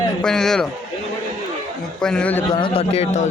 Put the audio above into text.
38,000, 38,000 చెప్తాను. 38,000.